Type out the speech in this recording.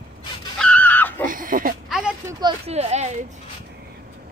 I got too close to the edge.